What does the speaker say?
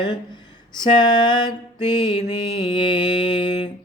ശക്തി നീയേ.